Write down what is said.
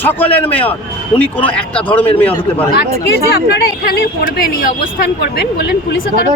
সকলের মেয়র, উনি কোনো একটা ধর্মের মেয়র হতে পারেন। আজকে যে আপনারা এখানে করবেন, এই অবস্থান করবেন বললেন, পুলিশের তরফ।